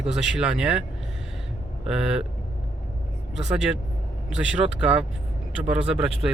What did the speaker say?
Zasilanie. W zasadzie ze środka trzeba rozebrać tutaj.